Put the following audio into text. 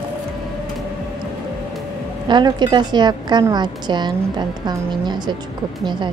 Lalu kita siapkan wajan dan tuang minyak secukupnya saja.